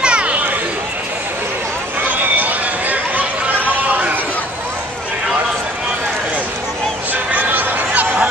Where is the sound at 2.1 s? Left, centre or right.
Right.